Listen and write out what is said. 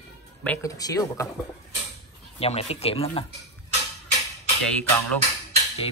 Bét có chút xíu bà con. Dòng này tiết kiệm lắm nè. Chị còn luôn. Chị.